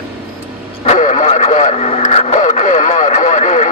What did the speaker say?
10 March 1. Oh, 10 March 1.